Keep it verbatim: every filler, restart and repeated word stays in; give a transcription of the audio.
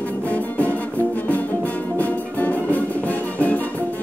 (no speech)